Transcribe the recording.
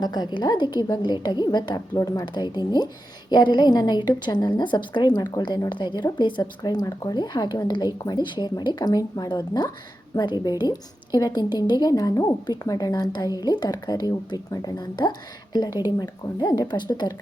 ಮಾಡೋಕ್ಕಾಗಿಲ್ಲ, ಅದಕ್ಕೆ ಇವಾಗ ಲೇಟಾಗಿ ಇವತ್ತು ಅಪ್ಲೋಡ್ ಮಾಡ್ತಾಯಿದ್ದೀನಿ. ಯಾರೆಲ್ಲ ಈ ನನ್ನ ಯೂಟ್ಯೂಬ್ ಚಾನಲ್ನ ಸಬ್ಸ್ಕ್ರೈಬ್ ಮಾಡ್ಕೊಳ್ದೆ ನೋಡ್ತಾ ಇದ್ದೀರೋ, ಪ್ಲೀಸ್ ಸಬ್ಸ್ಕ್ರೈಬ್ ಮಾಡ್ಕೊಳ್ಳಿ. ಹಾಗೆ ಒಂದು ಲೈಕ್ ಮಾಡಿ, ಶೇರ್ ಮಾಡಿ, ಕಮೆಂಟ್ ಮಾಡೋದನ್ನ ಮರಿಬೇಡಿ. ಇವತ್ತಿನ ತಿಂಡಿಗೆ ನಾನು ಉಪ್ಪಿಟ್ಟು ಮಾಡೋಣ ಅಂತ ಹೇಳಿ ತರಕಾರಿ ಉಪ್ಪಿಟ್ಟು ಮಾಡೋಣ ಅಂತ ಎಲ್ಲ ರೆಡಿ ಮಾಡಿಕೊಂಡೆ. ಅಂದರೆ ಫಸ್ಟು ತರಕಾರಿ.